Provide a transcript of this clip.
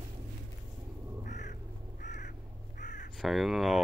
さよなら。